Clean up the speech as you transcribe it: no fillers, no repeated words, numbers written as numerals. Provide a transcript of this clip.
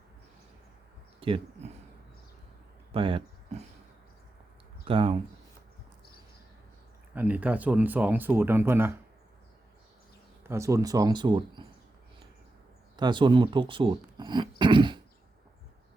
7 8 9อันนี้ถ้าส่วนสองสูตรนั่นเพื่อนนะ ถ้าส่วนสองสูตร ถ้าส่วนหมดทุกสูตร